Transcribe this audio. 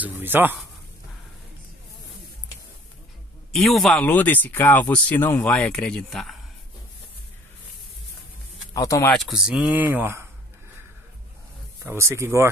Ó. E o valor desse carro você não vai acreditar. Automáticozinho, ó. Pra você que gosta.